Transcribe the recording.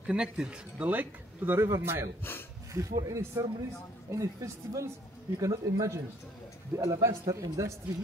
Connected the lake to the river Nile. Before any ceremonies, any festivals, you cannot imagine the alabaster industry.